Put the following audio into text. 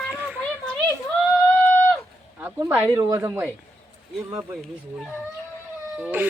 આ કોણ બાયડી રોવે છે મોય? એ મારા ભાઈની છોડી છે. સોળી.